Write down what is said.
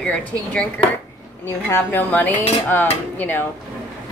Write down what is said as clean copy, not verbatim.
You're a tea drinker and you have no money, you know,